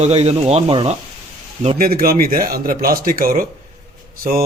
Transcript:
ಇವಾಗ ಇದನ್ನು ಆನ್ ಮಾಡೋಣ. 15 ಗ್ರಾಮ್ ಇದೆ, ಅಂದರೆ ಪ್ಲಾಸ್ಟಿಕ್ ಅವರು. ಸೊ.